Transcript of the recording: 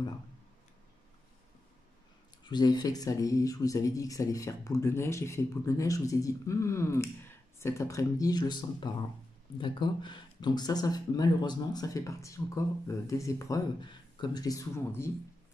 Voilà. Je vous avais fait que ça allait, je vous avais dit que ça allait faire boule de neige, j'ai fait boule de neige, je vous ai dit, cet après-midi, je le sens pas, hein. D'accord? Donc ça, malheureusement, ça fait partie encore des épreuves, comme je l'ai souvent dit.